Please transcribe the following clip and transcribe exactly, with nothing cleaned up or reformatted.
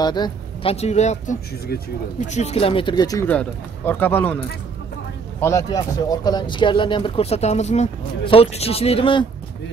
Qancha yuryapti? uch yuzgacha yuradi. uch yuz kilometrgacha yuradi. Orqa baloni. Holati yaxshi. Orqadan ichkarilarni ham bir ko'rsatamizmi? Sovutgich ishlaydimi?